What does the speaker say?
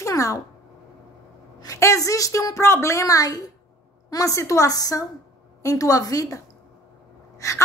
Final. Existe um problema aí, uma situação em tua vida.